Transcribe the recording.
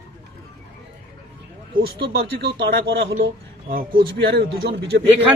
কৌস্তভ বাগচিকেও তাড়া করা হলো, কোচবিহারের দুজন বিজেপি।